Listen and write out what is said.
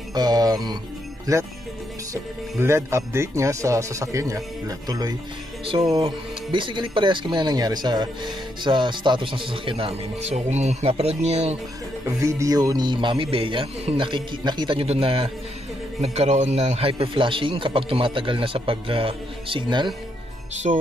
LED update niya sa sasakyan niya. Tuloy. So basically parehas kami na nangyari sa status ng sasakyan namin. So kung napanood niyo yung video ni Mami Bea, nakita niyo doon na nagkaroon ng hyperflashing kapag tumatagal na sa pag-signal. So